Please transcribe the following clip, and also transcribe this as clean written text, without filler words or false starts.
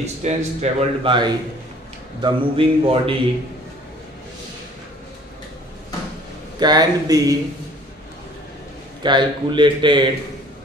Distance traveled by the moving body can be calculated.